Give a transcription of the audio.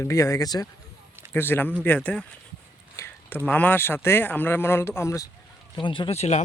বিয়ে হয়ে গেছে, গেছিলাম বিয়েতে। তো মামার সাথে আমরা মনে হলো আমরা যখন ছোটো ছিলাম।